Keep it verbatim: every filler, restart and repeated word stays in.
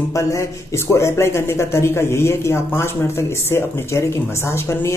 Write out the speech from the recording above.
Simple है। इसको apply करने का तरीका यही है कि आप पाँच मिनट तक इससे अपने चेहरे की मसाज करनी है।